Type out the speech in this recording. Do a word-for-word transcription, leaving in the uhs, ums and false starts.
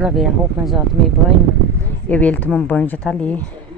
Lavei a roupa, mas ó, tomei banho. Eu e ele tomamos banho, já tá ali.